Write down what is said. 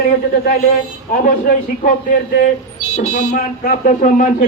নিয়ে যেতে চাইলে অবশ্যই শিক্ষকদের যে সম্মান, প্রাপ্ত সম্মান।